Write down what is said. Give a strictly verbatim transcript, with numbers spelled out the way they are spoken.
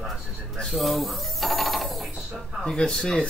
So you can see it.